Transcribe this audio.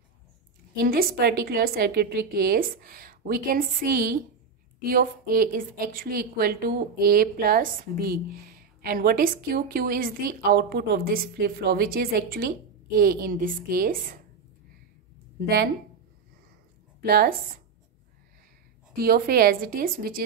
In this particular circuitry case, we can see T of A is actually equal to A plus B. And what is Q? Q is the output of this flip-flop, which is actually A in this case. Then plus T of A as it is, which